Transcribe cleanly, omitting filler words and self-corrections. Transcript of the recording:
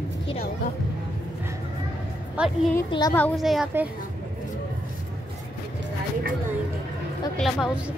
ही रहा होगा। और ये क्लब हाउस है यहाँ पे, तो क्लब हाउस।